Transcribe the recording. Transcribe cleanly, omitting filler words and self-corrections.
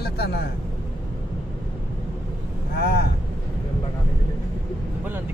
लेता ना। हाँ। लगाने के लिए।